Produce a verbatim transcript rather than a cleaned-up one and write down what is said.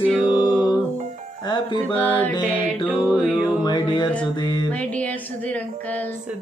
You. Happy birthday to you, my dear Sudhir. My dear Sudhir uncle.